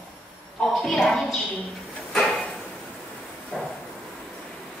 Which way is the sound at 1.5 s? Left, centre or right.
Centre.